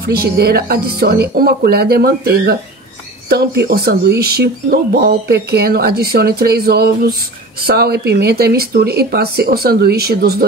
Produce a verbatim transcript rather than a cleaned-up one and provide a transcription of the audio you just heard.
Frigideira, adicione uma colher de manteiga. Tampe o sanduíche. No bowl pequeno, adicione três ovos, sal e pimenta e misture e passe o sanduíche dos dois.